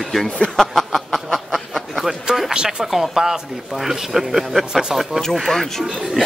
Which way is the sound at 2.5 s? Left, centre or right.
Centre.